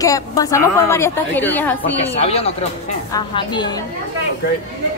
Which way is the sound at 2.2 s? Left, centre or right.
Centre.